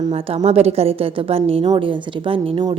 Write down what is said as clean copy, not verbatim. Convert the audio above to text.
ಮಾತು. ಅಮ್ಮ ಬೇರೆ ಕರಿತಾ ಇತ್ತು, ಬನ್ನಿ ನೋಡಿ ಒಂದ್ಸರಿ, ಬನ್ನಿ ನೋಡಿ.